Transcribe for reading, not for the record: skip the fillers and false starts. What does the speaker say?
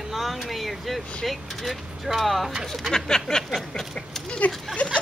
Long may your big jib draw.